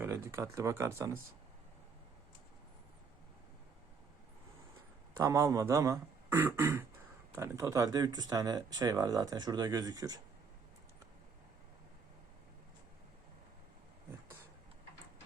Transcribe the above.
Şöyle dikkatli bakarsanız. Tam almadı ama yani totalde 300 tane şey var zaten, şurada gözükür. Evet.